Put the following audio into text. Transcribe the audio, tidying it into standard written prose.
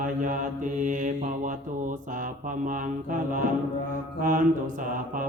Bhavatu sabbamaṅgalaṃ, rakkhantu sabbadevatā,